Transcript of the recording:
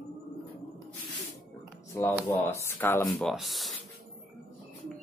Slow bos, kalem bos.